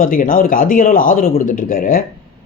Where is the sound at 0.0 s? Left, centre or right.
Left.